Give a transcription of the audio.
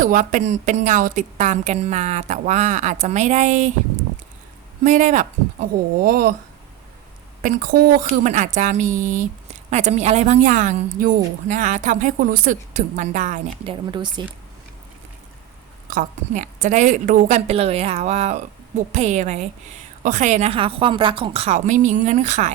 สึกว่าเป็นเงาติดตามกันมา แต่ว่าอาจจะไม่ได้แบบ โอ้โห เป็นคู่คือมันอาจจะมีอะไรบางอย่างอยู่นะคะทำให้คุณรู้สึกถึงมันได้เนี่ย เดี๋ยวเรามาดูสิ ขอเนี่ยจะได้รู้กันไปเลยนะคะว่าบุพเพไหม โอเคนะคะ ความรักของเขาไม่มีเงื่อนไข